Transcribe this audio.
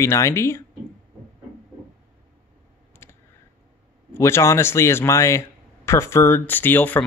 390, which honestly is my preferred steel for